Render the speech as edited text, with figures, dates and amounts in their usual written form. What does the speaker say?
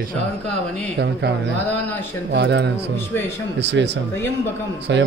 దారుకావనే వారాణస్యంతు విశ్వేశం Tryambakam.